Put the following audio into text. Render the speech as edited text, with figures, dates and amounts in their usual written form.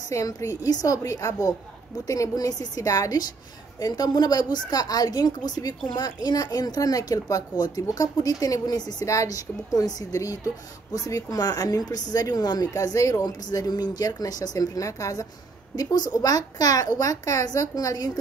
Sempri i sobri abo, bu tene bu nesesidadis, enton bu na bai buska algin ku bu sibi kuma i na entra na kil pakoti. Bu ka pudi tene bu nesesidadis ku bu kunsi diritu, bu sibi kuma ami N presiza di un omi kazeiru, ou N presiza di un mindjer ku na sta sempri na kasa. Dipus bu ba kasa ku un algin ku